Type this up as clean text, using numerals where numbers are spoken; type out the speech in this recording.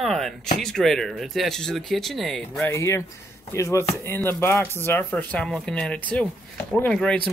Cheese grater. It attaches to the KitchenAid right here. Here's what's in the box. This is our first time looking at it too. We're going to grate some.